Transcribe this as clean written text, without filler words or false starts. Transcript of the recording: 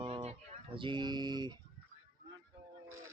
હજી.